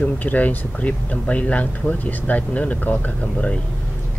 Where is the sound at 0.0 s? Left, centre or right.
Left.